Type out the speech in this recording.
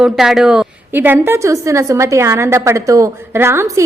ఉంటాడు. ఇదంతా చూస్తున్న సుమతి ఆనందపడుతూ రామ్.